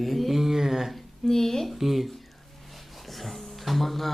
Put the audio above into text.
Niye? Ne? Niye? Tamam.